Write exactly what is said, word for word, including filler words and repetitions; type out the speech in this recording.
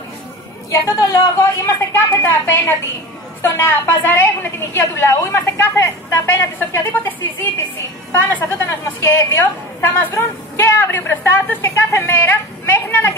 Γι' αυτό το λόγο είμαστε κάθετα απέναντι στο να παζαρεύουν την υγεία του λαού, είμαστε κάθετα απέναντι σε οποιαδήποτε συζήτηση πάνω σε αυτό το νομοσχέδιο. Θα μας βρουν και αύριο μπροστά τους και κάθε μέρα μέχρι να